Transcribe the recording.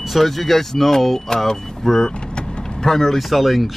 So as you guys know, we're primarily selling